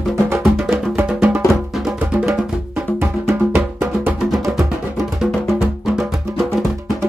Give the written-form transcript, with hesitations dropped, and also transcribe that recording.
(no speech)